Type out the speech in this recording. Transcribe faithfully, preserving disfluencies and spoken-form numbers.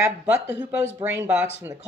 Grab Butt the Hoopoe's brain box from the